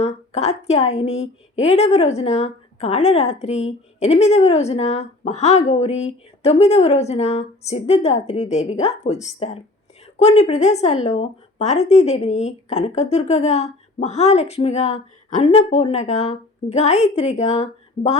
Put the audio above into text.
కాత్యాయని, ఏడవ రోజున కాళరాత్రి, ఎనిమిదవ రోజున మహాగౌరి, తొమ్మిదవ రోజున సిద్ధిదాత్రి దేవిగా పూజిస్తారు. కొన్ని ప్రదేశాల్లో పార్వతీదేవిని కనకదుర్గగా, మహాలక్ష్మిగా, అన్నపూర్ణగా, గాయత్రిగా,